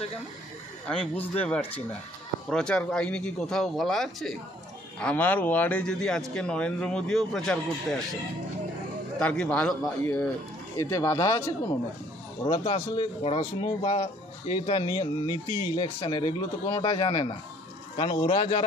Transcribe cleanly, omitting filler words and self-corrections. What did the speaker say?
কেন আমি বুঝতে পারছি না। প্রচার আইনে কি কোথাও বলা আছে? আমার ওয়ার্ডে যদি আজকে নরেন্দ্র মোদীও প্রচার করতে আসেন, তার কি এতে বাধা আছে কোনো নাকি? ওরা তো আসলে পড়াশুনো বা এটা নিয়ে নীতি ইলেকশনের এগুলো তো কোনোটা জানে না, কারণ ওরা যারা।